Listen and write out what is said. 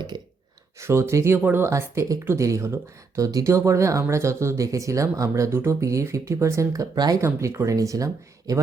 So তৃতীয় পর্ব আসতে একটু দেরি হলো। তো দ্বিতীয় পর্বে আমরা যতদূর দেখেছিলাম, আমরা দুটো পিড়ির 50% প্রায় কমপ্লিট করে নিয়েছিলাম। এবার।